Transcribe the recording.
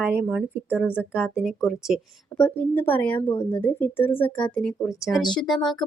കാര്യമാണ് ഫിത്ർ സക്കാത്തിനെ കുറിച്ച്. അപ്പം ഇന്ന് പറയാൻ പോകുന്നത് ഫിത്ർ സക്കാത്തിനെ കുറിച്ചാണ്. പരിശുദ്ധമാക്കപ്പെട്ട.